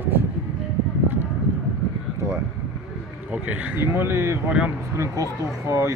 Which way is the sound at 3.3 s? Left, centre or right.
Right.